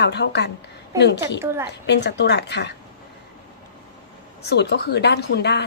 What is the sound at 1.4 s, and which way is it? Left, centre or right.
Speech, centre.